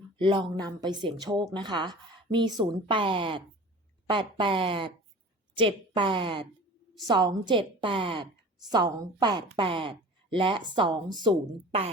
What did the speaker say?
ลองนำไปเสี่ยงโชคนะคะ มี 08 88 78 278 288 และ 208